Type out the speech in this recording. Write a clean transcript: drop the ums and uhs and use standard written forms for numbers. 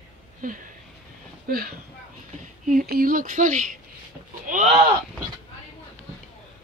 You look funny.